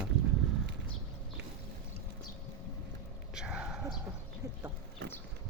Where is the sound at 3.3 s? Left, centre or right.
Centre.